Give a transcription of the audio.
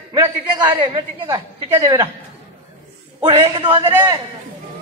मेरा चिटिया कहाँ है रे? मेरा चिटिया कहाँ है? चिटिया दे मेरा। और एक दो अंदर है।